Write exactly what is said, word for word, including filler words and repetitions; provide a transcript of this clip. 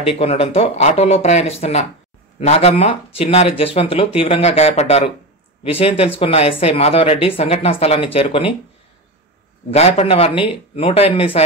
ఢీకొనడంతో ఆటోలో ప్రయాణిస్తున్న నాగమ్మ, చిన్నారి జశ్వంతులు తీవ్రంగా గాయపడ్డారు. విషయం తెలుసుకున్న ఎస్ఐ మాధవరెడ్డి సంఘటనా స్థలాన్ని చేరుకుని గాయపడిన వారిని నూట ఎనిమిది.